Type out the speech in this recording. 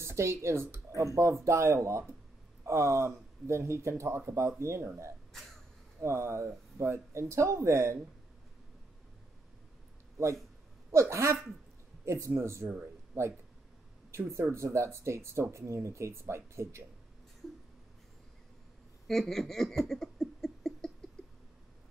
State is above dial-up, then he can talk about the internet. But until then, like, look, half it's Missouri. Like, 2/3 of that state still communicates by pigeon.